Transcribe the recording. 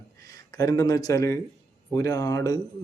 കാര്യം എന്താണെന്ന് വെച്ചാൽ ഒരാൾ